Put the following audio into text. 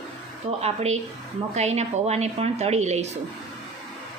તો આપણે મકાઈના પૌવાને પણ તળી લઈશું.